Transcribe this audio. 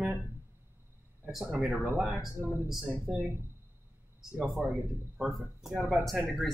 Excellent. I'm going to relax, and I'm going to do the same thing. See how far I get to go. Perfect. We got about 10 degrees.